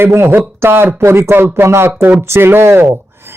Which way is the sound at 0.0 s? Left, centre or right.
Right.